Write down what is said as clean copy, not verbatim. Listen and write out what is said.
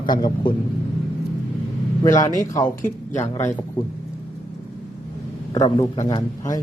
กันกับคุณ เวลานี้เขาคิดอย่างไรกับคุณ เรามาดูพลังงานไพ่